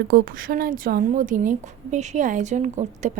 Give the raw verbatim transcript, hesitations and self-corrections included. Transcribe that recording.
গোপুসোনার জন্মদিনে খুব বেশি আয়োজন করতে।